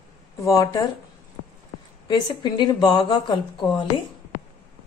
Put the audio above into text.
Water వేసి పిండిని బాగా కలుపుకోవాలి.